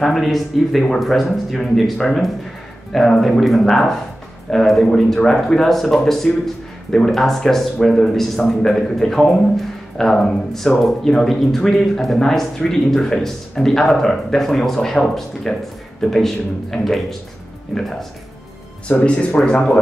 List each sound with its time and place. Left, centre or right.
0.0 s speech: centre
18.9 s speech: centre